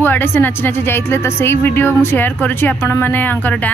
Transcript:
ଆଡ଼େ ସେ ନାଚି ନାଚି ଯାଇଥିଲେ। ତ ସେଇ ଭିଡ଼ିଓ ମୁଁ ସେୟାର କରୁଛି, ଆପଣମାନେ ୟାଙ୍କର।